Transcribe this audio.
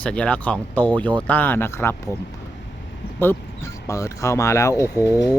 สัญลักษณ์ของโตโยต้านะครับผม ปึ๊บ เปิดเข้ามาแล้ว โอ้โห